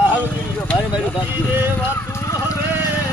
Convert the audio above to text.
સારું કર્યું છે, ભારે ભારે કામ થયું. રેવાતું હવે.